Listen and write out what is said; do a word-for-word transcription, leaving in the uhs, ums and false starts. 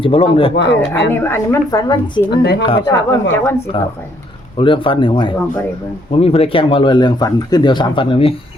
สิบ่ลงเลย เอออันนี้อันนี้มันฝันวันศีล อันใดเฮา แต่ว่าบ่จากวันศีล ครับ ออกไป เอาเรื่องฟันนี่ห่วย บ่บ่ได้เบิ่ง บ่มีผู้ใดแข่งมารวยเรื่องฝันขึ้นเดียวสามฝันก็มี